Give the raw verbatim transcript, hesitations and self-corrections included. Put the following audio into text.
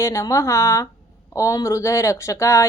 नमः. ओम हृदयरक्षकाय.